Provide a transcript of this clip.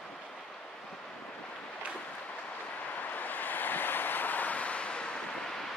(no speech)